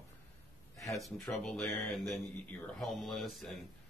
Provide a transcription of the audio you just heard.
Had some trouble there, and then you were homeless, and